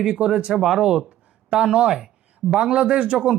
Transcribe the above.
করেছে ভারত তা নয়। বাংলাদেশ যখন